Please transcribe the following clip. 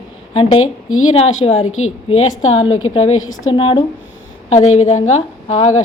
అంటే ఈ రాశి వారికి వ్యయస్థానంలోకి ప్రవేశిస్తున్నాడు. అదేవిధంగా ఆగస్టు.